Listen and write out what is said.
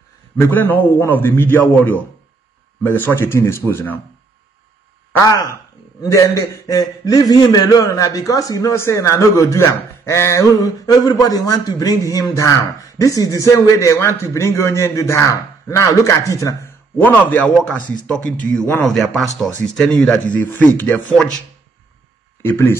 Mekwele na ọwụ one of the media warrior mere such a thing expose now. Ah, then leave him alone now because you know say na no go do am. Everybody want to bring him down. This is the same way they want to bring Onyendu down. Now look at it now. One of their workers is talking to you. One of their pastors is telling you that it's a fake. They forge a place.